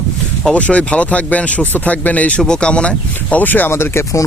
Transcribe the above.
অবশ্যই ভালো থাকবেন, সুস্থ থাকবেন, এই শুভ কামনায় অবশ্যই আমাদেরকে ফোন।